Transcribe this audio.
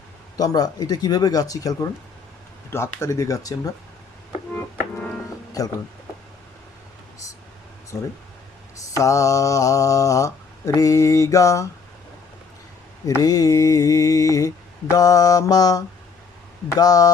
তো আমরা এটা কিভাবে গাচ্ছি খেয়াল করুন, একটু হাততালি দিয়ে গাচ্ছি আমরা, খেয়াল করুন। সরি, সা রে গা রে গা মা গা।